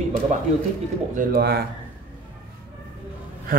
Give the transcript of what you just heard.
Và các bạn yêu thích những cái bộ dây loa.